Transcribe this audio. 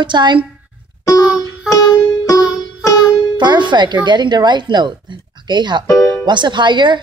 Time. Perfect, you're getting the right note. Okay, one step higher.